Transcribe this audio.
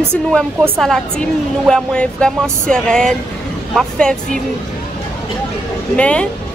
Si nou wè m konsa la team, nou wè mwen vrèman serèn, m ap fè vi m. Men.